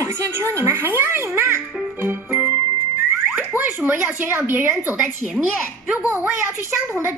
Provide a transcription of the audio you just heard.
表现出你们很有礼貌。为什么要先让别人走在前面？如果我也要去相同的。